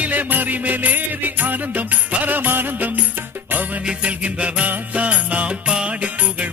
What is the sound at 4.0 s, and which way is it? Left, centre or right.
Music, right.